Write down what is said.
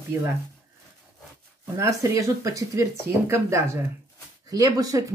Пила. У нас режут по четвертинкам даже. Хлебушек.